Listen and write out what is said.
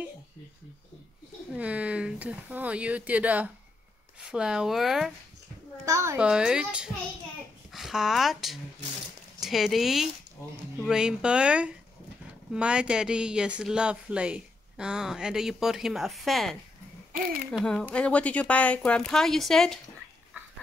And oh, you did a flower, boat, heart, teddy, rainbow. My daddy is lovely. Oh, and you bought him a fan. And what did you buy Grandpa, you said?